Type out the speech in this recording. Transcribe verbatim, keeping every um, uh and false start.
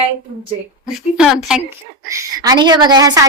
आहे तुमचे. Thank you. आणि हे बघा, ह्या.